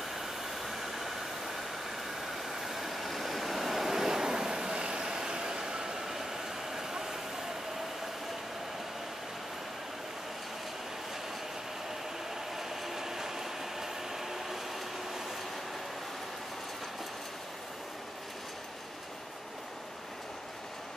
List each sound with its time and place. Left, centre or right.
0.0 s a sound: centre
2.4 s vehicle: centre
12.5 s train: centre